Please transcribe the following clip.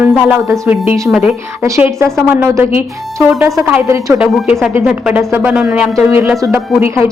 झाला होता स्वीट डिशमध्ये. तर शेठचं असं म्हणणं होतं की छोटंसं काहीतरी छोट्या भुकेसाठी झटपट असं बनवून, आणि आमच्या वीरला सुद्धा पुरी खायची.